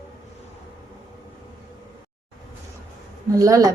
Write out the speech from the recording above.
நல்லா.